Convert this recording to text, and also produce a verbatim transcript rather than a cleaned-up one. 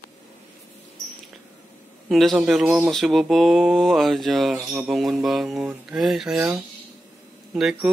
Ende sampai rumah masih bobo aja, nggak bangun-bangun. Hei sayang, Ndeku.